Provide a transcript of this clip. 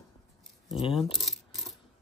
And